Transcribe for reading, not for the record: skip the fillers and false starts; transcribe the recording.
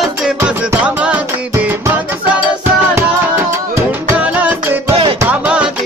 දෙපස තමා තිබේ මග සරසලා උන් කලස් දෙපස තමා.